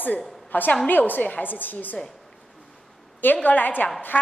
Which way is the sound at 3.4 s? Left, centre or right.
Left.